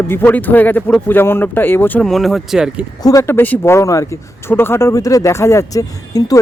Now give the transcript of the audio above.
বিপরীত হয়ে গেছে পুরো পূজা মণ্ডপটা এবছর মনে হচ্ছে আর কি। খুব একটা বেশি বড় না আর কি, ছোটোখাটোর ভিতরে দেখা যাচ্ছে, কিন্তু।